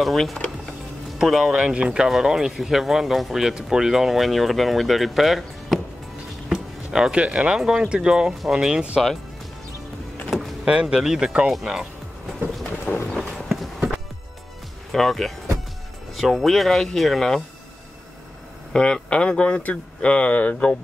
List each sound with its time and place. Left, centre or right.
0.0 s speech: centre
10.3 s power windows: centre
10.7 s speech: centre
13.1 s clip-clop: centre
14.9 s speech: centre
18.7 s speech: centre